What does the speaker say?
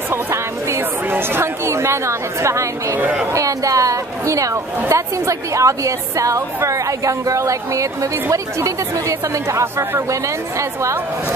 Whole time with these hunky men on it behind me. And, you know, that seems like the obvious sell for a young girl like me at the movies. What do you think this movie has something to offer for women as well?